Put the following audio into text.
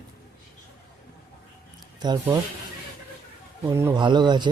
তারপর অন্য ভালো গাছে।